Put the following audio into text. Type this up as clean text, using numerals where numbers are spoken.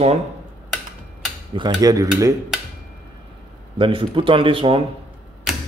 One, you can hear the relay. Then if you put on this one,